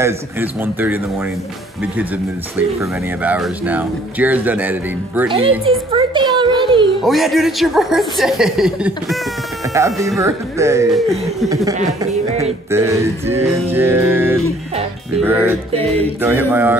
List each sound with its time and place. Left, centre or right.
0.0 s music: centre
2.8 s speech: centre
5.7 s a sound: centre
7.0 s speech: centre
9.8 s music: centre
10.0 s speech: centre
11.4 s music: centre
12.7 s music: centre
15.7 s music: centre
16.2 s music: centre